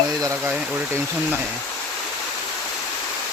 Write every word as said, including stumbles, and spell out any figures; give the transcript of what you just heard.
जरा काय एवढं टेन्शन नाही आहे.